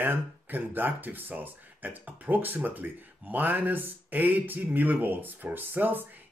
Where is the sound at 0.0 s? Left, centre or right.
Right.